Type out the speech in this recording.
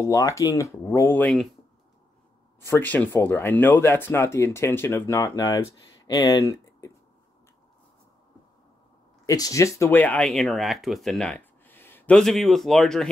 Locking, rolling friction folder. I know that's not the intention of Nock Knives, and it's just the way I interact with the knife. Those of you with larger